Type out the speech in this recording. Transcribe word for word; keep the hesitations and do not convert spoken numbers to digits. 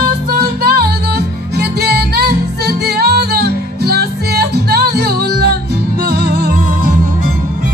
Soldados que tienen sitiada la hacienda de Holanda.